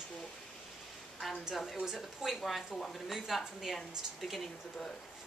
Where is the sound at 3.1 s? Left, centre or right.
Centre.